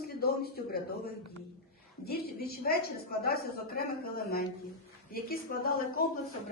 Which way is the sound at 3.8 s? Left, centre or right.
Left.